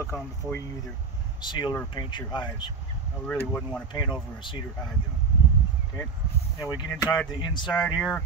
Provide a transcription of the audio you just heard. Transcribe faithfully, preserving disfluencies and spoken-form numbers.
Silicone before you either seal or paint your hives. I really wouldn't want to paint over a cedar hive though. Okay, now we get inside the inside here.